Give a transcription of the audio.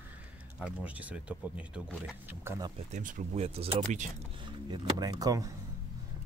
Albo możecie sobie to podnieść do góry, tą kanapę tym. Spróbuję to zrobić jedną ręką.